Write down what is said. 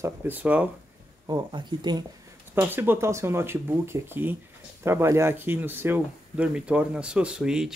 Sabe, pessoal? Ó, aqui tem para você botar o seu notebook aqui, trabalhar aqui no seu dormitório, na sua suíte.